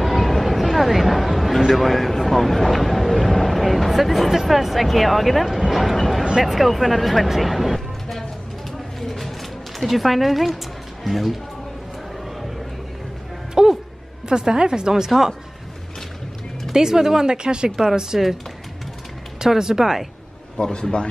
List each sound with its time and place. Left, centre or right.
0.0 s a sound: centre
1.7 s speech: centre
9.0 s a sound: centre
9.8 s speech: centre
13.6 s music: centre
14.3 s speech: centre
16.7 s speech: centre
18.1 s speech: centre
19.4 s speech: centre
20.5 s a man's voice: centre